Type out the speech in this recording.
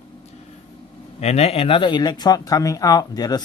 And then another electrode coming out the other